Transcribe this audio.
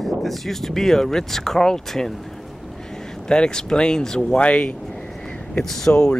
This used to be a Ritz-Carlton. That explains why it's so